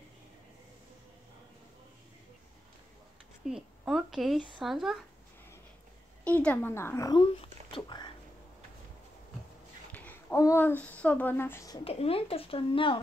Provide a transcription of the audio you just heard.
I ok, sada idemo na room tour. Ovo soba naša, izvinite što ne.